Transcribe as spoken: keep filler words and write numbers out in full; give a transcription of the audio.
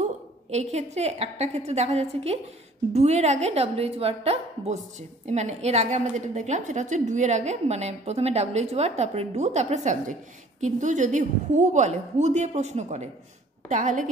এই ক্ষেত্রে একটা ক্ষেত্রে দেখা যাচ্ছে কি ডু এর আগে ডাব্লিউএইচ ওয়ার্ডটা বসছে। মানে এর আগে আমরা যেটা দেখলাম সেটা হচ্ছে ডু এর আগে, মানে প্রথমে ডাব্লিউএইচ ওয়ার্ড, তারপরে ডু, তারপরে সাবজেক্ট। কিন্তু যদি হু বলে, হু দিয়ে প্রশ্ন করে, তাহলে।